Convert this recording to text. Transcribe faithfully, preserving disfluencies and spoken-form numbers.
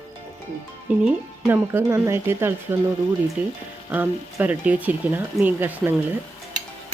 ഇനി നമുക്ക് നന്നായിട്ട് തിളച്ച് വന്നതോട് കൂടിയിട്ട് ആ പുരട്ടി വെച്ചിരിക്കുന്ന മീൻ കഷ്ണങ്ങൾ.